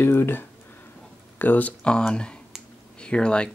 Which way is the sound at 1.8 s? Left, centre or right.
Centre.